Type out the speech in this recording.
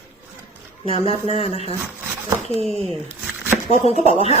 น้ำราดหน้านะคะ โอเค บางคนก็บอกว่าให้